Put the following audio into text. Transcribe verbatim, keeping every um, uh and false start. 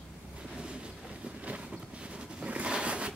(no speech)